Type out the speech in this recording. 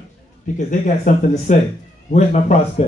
Because they got something to say. Where's my prospect?